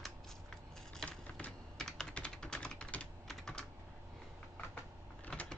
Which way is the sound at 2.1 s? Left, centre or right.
Centre.